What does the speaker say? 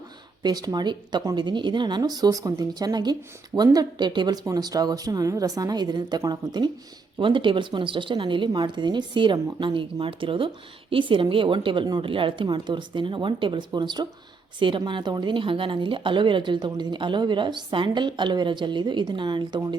Paste ಮಾಡಿ ತಗೊಂಡಿದ್ದೀನಿ. ಇದನ್ನು ನಾನು ಸೋಸ್ಕೊತೀನಿ ಚೆನ್ನಾಗಿ. 1 ಟೇಬಲ್ ಸ್ಪೂನಷ್ಟು ಆಗೋಷ್ಟು ನಾನು ರಸನ ಇದರಿಂದ ತಗೊಂಡು ಹಾಕೊತೀನಿ. 1 ಟೇಬಲ್ ಸ್ಪೂನಷ್ಟಷ್ಟೇ ನಾನು ಇಲ್ಲಿ ಮಾಡ್ತಿದ್ದೀನಿ. ಸೀರಮ್ಮು ನಾನು ಈಗ ಮಾಡ್ತಿರೋದು. ಈ ಸೀರಮ್ಗೆ 1 ಟೇಬಲ್, ನೋಡ್ರಿ, ಅಳತೆ ಮಾಡಿ ತೋರಿಸ್ತೀನಿ ನಾನು. 1 ಟೇಬಲ್ ಸ್ಪೂನಷ್ಟು ಸೀರಮನ್ನು ತೊಗೊಂಡಿದ್ದೀನಿ. ಹಾಗೆ ನಾನಿಲ್ಲಿ aloe vera gel ತೊಗೊಂಡಿದ್ದೀನಿ. Aloe vera, sandal aloe vera gel ಇದು. ಇದನ್ನು ನಾನಿಲ್ಲಿ ತೊಗೊಂಡಿದ್ದೀನಿ.